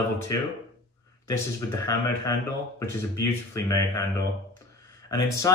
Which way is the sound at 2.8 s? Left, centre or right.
Centre.